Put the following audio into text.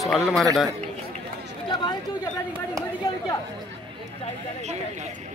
आलेलं मराठा.